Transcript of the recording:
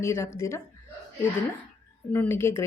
ನೀರು ಹಾಕ್ದಿರ ಇದನ್ನು ನುಣ್ಣಗೆ.